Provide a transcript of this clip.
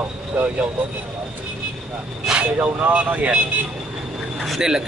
Chơi dâu tốt. Chơi dâu nó hiền. Đây là.